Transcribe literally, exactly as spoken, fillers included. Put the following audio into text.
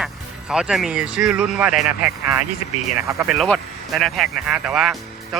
เขาจะมีชื่อรุ่นว่า Dynapack อาร์ ยี่สิบ บี นะครับ ก็เป็นรถบด Dynapack นะฮะ แต่ว่าเจ้า